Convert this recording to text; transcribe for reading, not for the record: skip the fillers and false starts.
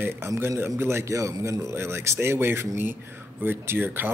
I'm gonna be like, yo, I'm gonna like stay away from me with your